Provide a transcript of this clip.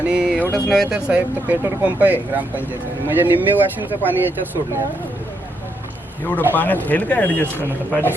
आणि एवढंच नव्हे तर साहेब, तर पेट्रोल पंप आहे ग्रामपंचायत, म्हणजे निम्मे वाशिमचं पाणी याच्यात सोडलं. एवढं पाण्यात होईल का ॲडजस्ट करणं? पाणी.